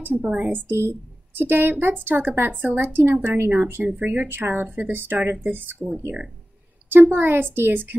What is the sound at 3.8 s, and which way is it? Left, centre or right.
Speech, right.